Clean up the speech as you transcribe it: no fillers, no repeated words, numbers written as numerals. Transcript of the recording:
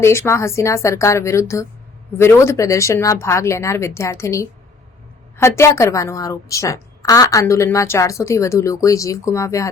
દેશમાં હસીના સરકાર વિરુદ્ધ વિરોધ પ્રદર્શનમાં ભાગ લેનાર વિદ્યાર્થીની હત્યા કરવાનો આરોપ છે. આ આંદોલનમાં 400થી વધુ લોકોએ જીવ ગુમાવ્યા.